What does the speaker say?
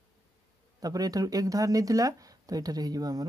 ତାପରେ ଏଠାରୁ 1 ଧାର ନେଇଥିଲା, ତ ଏଠାରେ ହେଇଯିବ ଆମର।